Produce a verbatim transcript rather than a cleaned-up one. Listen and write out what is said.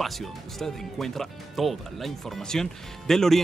Espacio donde usted encuentra toda la información del Oriente.